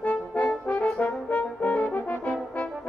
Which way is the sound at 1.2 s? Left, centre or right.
Left.